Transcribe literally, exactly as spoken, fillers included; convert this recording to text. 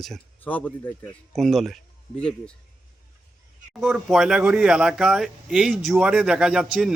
সভাপতির দায়িত্বে আছে। কোন দলের? বিজেপির। পয়লাঘড়ি এলাকায় এই জোয়ারে দেখা যাচ্ছে।